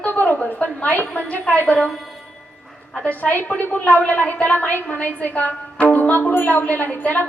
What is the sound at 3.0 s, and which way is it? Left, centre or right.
A woman's voice, left.